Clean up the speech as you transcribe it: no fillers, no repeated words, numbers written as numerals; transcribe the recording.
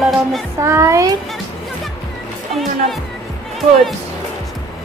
On the side. I'm gonna put